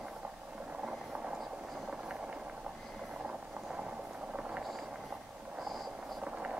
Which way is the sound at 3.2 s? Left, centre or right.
Centre.